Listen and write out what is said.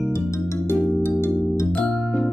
(no speech)